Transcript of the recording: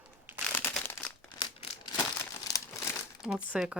Оце.